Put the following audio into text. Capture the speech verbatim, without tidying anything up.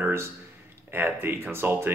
At the consulting.